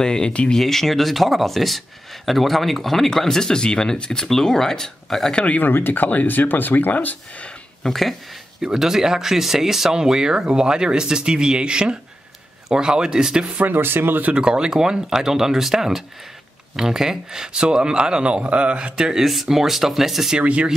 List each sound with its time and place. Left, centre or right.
0.0 s speech: centre
0.6 s speech: centre
5.3 s speech: left
5.6 s speech: left
7.8 s speech: centre
8.7 s speech: centre
13.6 s speech: right
14.3 s speech: right
18.9 s speech: centre
19.2 s speech: centre
20.3 s speech: right